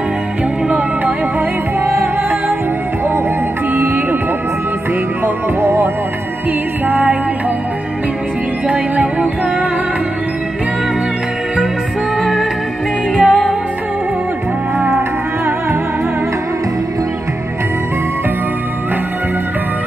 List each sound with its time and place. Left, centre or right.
0.7 s music: right
3.7 s music: right
5.2 s music: right
6.9 s music: right
8.9 s music: right
12.2 s music: centre